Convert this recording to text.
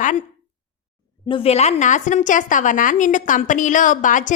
నువ్విలా నాశనం చేస్తావనా నిన్ను కంపెనీలో బాధ్యత.